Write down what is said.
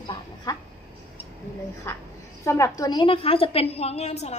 บาทนะคะ นี่เลยค่ะสำหรับตัวนี้นะคะจะเป็นหัวงามสาระ